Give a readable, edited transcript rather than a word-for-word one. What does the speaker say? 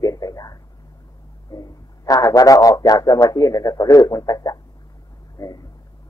เป็นไปได้ ถ้าหากว่าเราออกจากสมาธิเนี่ยเราก็เลิกมันไปจาก